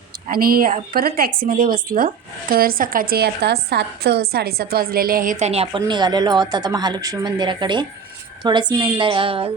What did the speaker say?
आणि परत टॅक्सीमध्ये बसलं. तर सकाळचे आता 7, 7:30 वाजलेले आहेत आणि आपण निघालेलो आहोत आता महालक्ष्मी मंदिराकडे. थोड्याच.